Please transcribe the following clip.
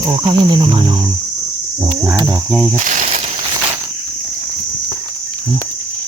ออกข้างนี้เลยเนาะบ่าวเนาะ แม่น ดอกหนาดอกใหญ่ครับ